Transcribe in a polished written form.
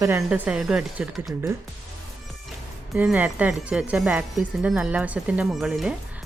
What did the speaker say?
ഇപ്പോൾ രണ്ട് സൈഡും അടിച്ചെടുത്തിട്ടുണ്ട്. ഇനി നേരത്തെ അടിച്ചു വെച്ച ബാക്ക് പീസിന്റെ നല്ല വശത്തിന്റെ മുകളിൽ